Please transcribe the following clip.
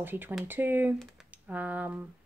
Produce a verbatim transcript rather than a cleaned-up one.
Salty twenty-two. Um,